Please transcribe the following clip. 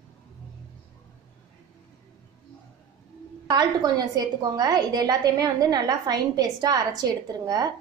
Salt கொஞ்சம் சேர்த்துக்கோங்க. இது எல்லாத்தையுமே வந்து நல்லா ஃபைன் பேஸ்ட்டாக அரைச்சி எடுத்துருங்க.